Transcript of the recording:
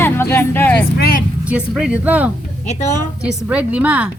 Mag-grinder. Cheese bread. Cheese bread ito. Ito. Cheese bread, lima.